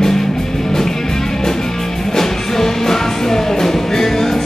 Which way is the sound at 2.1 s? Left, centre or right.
Centre.